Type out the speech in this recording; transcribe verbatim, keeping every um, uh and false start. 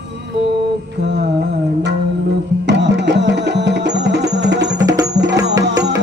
ಕಾಣಲು.